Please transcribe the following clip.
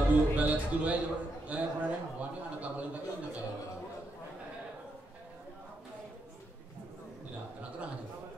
Lagu ballads dulu aja coba. Friend, wah ini anak kapal yang ingat kayaknya. Tidak, tenang-tenang aja.